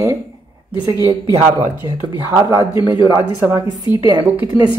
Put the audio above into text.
जैसे कि एक बिहार राज्य है, तो बिहार राज्य में जो राज्यसभा की सीटें हैं वो कितने